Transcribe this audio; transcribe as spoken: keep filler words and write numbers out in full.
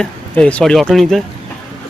এই sorry auto নিতে।